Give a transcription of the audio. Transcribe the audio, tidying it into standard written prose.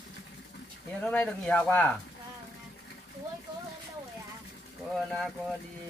Hiền hôm nay được nghỉ học à? Vâng ạ. Chú ơi, cô Hân đâu rồi ạ? Cô Hân à, cô Hân đi.